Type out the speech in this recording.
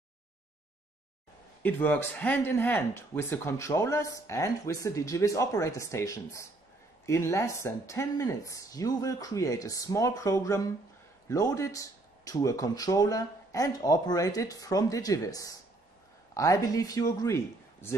It works hand in hand with the controllers and with the DigiVis operator stations. In less than 10 minutes you will create a small program, load it to a controller and operate it from DigiVis. I believe you agree.